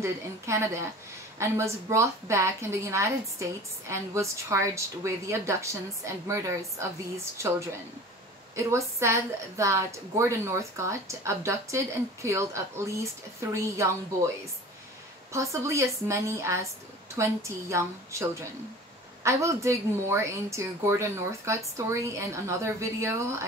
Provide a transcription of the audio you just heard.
In Canada and was brought back in the United States and was charged with the abductions and murders of these children. It was said that Gordon Northcott abducted and killed at least 3 young boys, possibly as many as 20 young children. I will dig more into Gordon Northcott's story in another video.